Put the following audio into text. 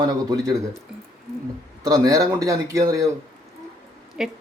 തൊലിച്ചെടുക്കാൻ ഇത്ര നേരം കൊണ്ട് ഞാൻ നിൽക്കുകയെന്നറിയാവോ?